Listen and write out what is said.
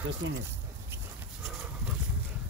Տեսնում եմ։